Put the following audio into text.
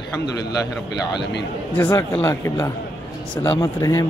अल्हम्दुलिल्लाहि रब्बिल आलमीन। जज़ाकल्लाह किबला, सलामत रहें।